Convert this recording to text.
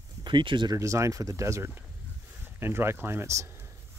Creatures that are designed for the desert and dry climates.